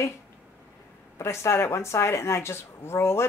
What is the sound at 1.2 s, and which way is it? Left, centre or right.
Speech, left.